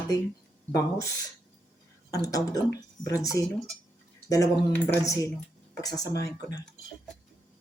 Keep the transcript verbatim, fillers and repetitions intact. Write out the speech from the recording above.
Ating bangus. Ano tawag doon? Bransino. Dalawang bransino. Pagsasamahin ko na.